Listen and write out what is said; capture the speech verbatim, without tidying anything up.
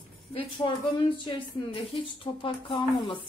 Ve çorbamın içerisinde hiç topak kalmaması